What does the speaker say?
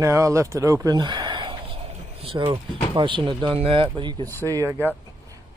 Now I left it open, so I shouldn't have done that, but you can see I got